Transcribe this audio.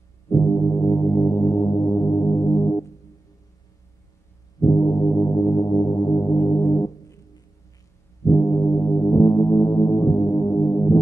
(no speech)